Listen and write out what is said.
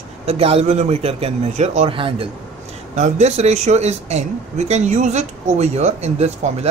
the galvanometer can measure or handle. Now if this ratio is n, we can use it over here in this formula.